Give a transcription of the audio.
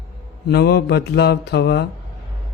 નવો બદલાવ થવા.